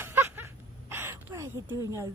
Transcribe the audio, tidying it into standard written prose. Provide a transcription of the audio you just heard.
What are you doing out